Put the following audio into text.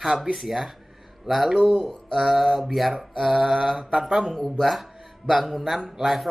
Habis ya. Lalu biar tanpa mengubah bangunan live.